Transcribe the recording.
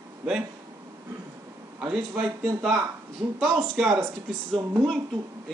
Bem, a gente vai tentar juntar os caras que precisam muito.